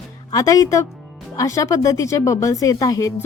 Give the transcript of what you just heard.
आता इथं अशा पद्धतीचे बबल्स येत आहेत.